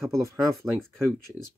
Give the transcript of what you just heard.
Couple of half-length coaches.